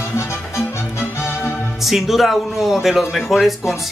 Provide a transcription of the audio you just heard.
Sin duda uno de los mejores conciertos.